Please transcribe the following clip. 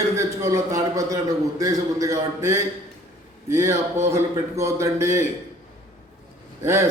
తెచ్చుకోవాలో తాడిపత్రి అనే ఒక ఉద్దేశం ఉంది కాబట్టి ఏ అపోహలు పెట్టుకోవద్దండి.